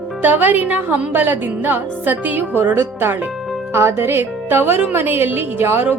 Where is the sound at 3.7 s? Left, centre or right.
Right.